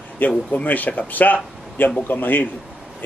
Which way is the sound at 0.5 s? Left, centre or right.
Left.